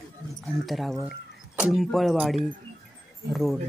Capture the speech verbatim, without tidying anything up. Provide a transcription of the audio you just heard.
अंतरावर पिंपळवाडी रोड.